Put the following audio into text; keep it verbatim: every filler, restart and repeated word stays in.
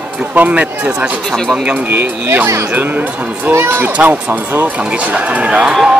육 번 매트 사십삼 번 경기 이영준 선수, 유창욱 선수 경기 시작합니다.